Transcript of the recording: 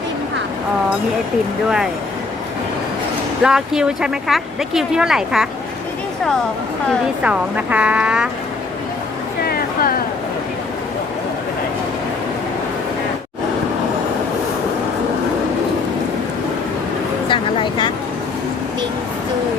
ติมค่ะ อ๋อ มีไอติมด้วย รอคิวใช่ไหมคะ ได้คิวที่เท่าไหร่คะ คิวที่สองค่ะ คิวที่สองนะคะ ใช่ค่ะ สั่งอะไรคะ บิงซู